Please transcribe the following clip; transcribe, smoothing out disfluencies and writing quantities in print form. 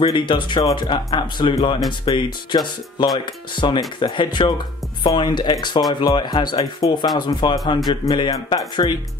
Really does charge at absolute lightning speeds, just like Sonic the Hedgehog. Find X5 Lite has a 4500 milliamp battery.